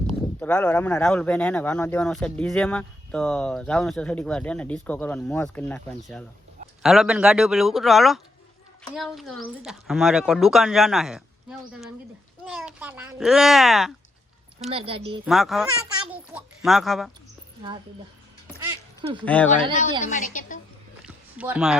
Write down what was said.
તો હાલો, હમણાં રાહુલભાઈને એને વાનો દેવાનો છે ડીજેમાં, તો જવાનું છે થોડીક વાર એને ડિસ્કો કરવાનું, મોજ કરી નાખવાની છે. હાલો હાલો બેન, ગાડી ઉપર ઉતરો. હાલો, અમારે કોઈ દુકાન જાના હે. લે. અમારી ગાડી. માં ખાવા, માં ખાવા. હા, કીધા. હે ભાઈ. તમારે.